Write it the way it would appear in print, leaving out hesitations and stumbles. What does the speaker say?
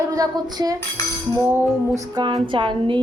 রোজা করছে, মৌ, মুস্কান, চাঁদনি।